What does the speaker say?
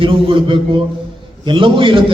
ತಿರುವುಗಳು ಬೇಕು, ಎಲ್ಲವೂ ಇರುತ್ತೆ.